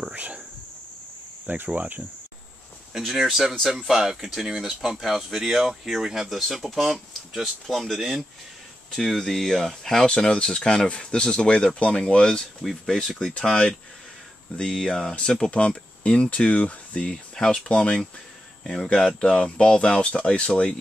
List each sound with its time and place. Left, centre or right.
0.1 s cricket: right
1.7 s speech: right
3.1 s speech: centre
13.3 s speech: left
16.0 s speech: left